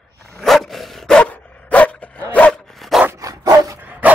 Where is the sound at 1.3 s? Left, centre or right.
Left.